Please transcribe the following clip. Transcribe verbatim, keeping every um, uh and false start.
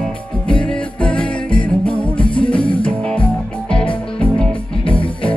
Do anything that I wanted to.